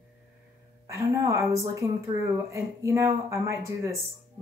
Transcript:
I don't know, I was looking through, and you know, I might do this.